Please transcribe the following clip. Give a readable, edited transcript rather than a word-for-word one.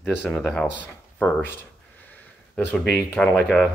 This end of the house first. This would be kind of like a